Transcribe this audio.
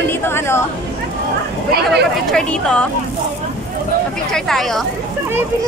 Dito ano, pwede ka magpa-picture dito. Pa-picture tayo.